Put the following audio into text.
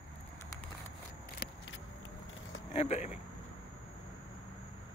Hey, baby.